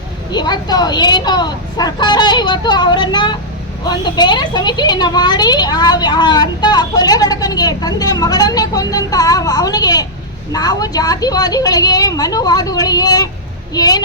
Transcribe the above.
ಇವತ್ತು ಏನು ಸರ್ಕಾರ ಇವತ್ತು ಅವರನ್ನ ಒಂದು ಬೇರೆ ಸಮಿತಿಯನ್ನ ಮಾಡಿ ಅಂತ ಕೊಲೆಗಡಕನಿಗೆ, ತಂದೆ ಮಗಳನ್ನೇ ಕೊಂದಂತ ಅವನಿಗೆ ನಾವು ಜಾತಿವಾದಿಗಳಿಗೆ, ಮನುವಾದಿಗಳಿಗೆ ಏನು.